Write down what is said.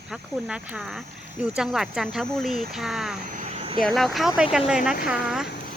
พระคุณนะคะ อยู่จังหวัดจันทบุรีค่ะ เดี๋ยวเราเข้าไปกันเลยนะคะ